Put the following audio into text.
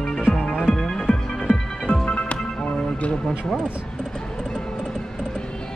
Try and land him or get a bunch of wilds.